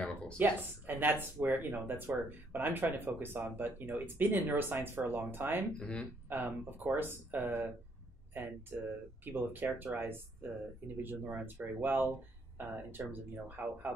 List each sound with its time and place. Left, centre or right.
0.0 s a sound: centre
0.4 s speech: right
5.7 s speech: centre
6.2 s speech: right
11.0 s speech: right